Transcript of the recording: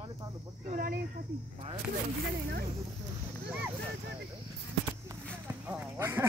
तिम्रो कति?